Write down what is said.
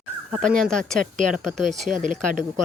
അപ്പം ഞാൻ ചട്ടി അടുപ്പത്ത് വെച്ച് അതിൽ കടുക്.